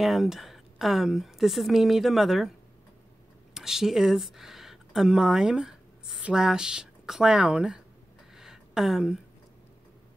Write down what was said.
And this is Mimi, the mother. She is a mime slash clown.